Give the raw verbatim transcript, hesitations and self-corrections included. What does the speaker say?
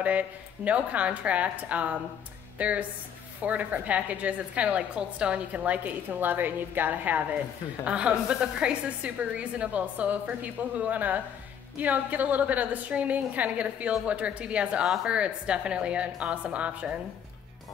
It. No contract. Um, there's four different packages. It's kind of like Cold Stone. You can like it, you can love it, and you've got to have it. Um, but the price is super reasonable. So for people who want to, you know, get a little bit of the streaming, kind of get a feel of what DirecTV has to offer, it's definitely an awesome option.